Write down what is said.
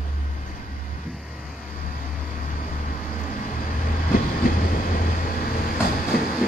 (no speech)